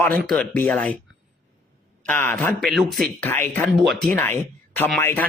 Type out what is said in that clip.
ท่านเกิดปีอะไร ท่านเป็นลูกศิษย์ใคร ท่านบวชที่ไหนทำไมท่าน